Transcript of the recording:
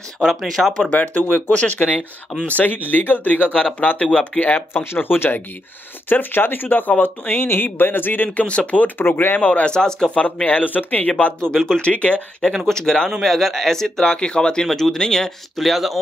और अपनी शॉप पर बैठते हुए कोशिश करें, हम सही लीगल तरीकाकार अपनाते हुए आपकी ऐप फंक्शनल हो जाएगी। सिर्फ शादीशुदा ख़वातीन ही बेनज़ीर income support programme और एहसास कफ़ालत में अहल हो सकती हैं, ये बात तो बिल्कुल ठीक है, लेकिन कुछ घरानों में अगर ऐसे तरह की ख़वातीन मौजूद नहीं है तो लिहाजा।